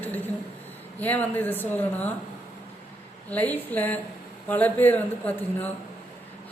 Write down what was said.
அடிக்கணும். ஏன் வந்து இதை சொல்கிறேன்னா, லைஃப்பில் பல பேர் வந்து பார்த்திங்கன்னா.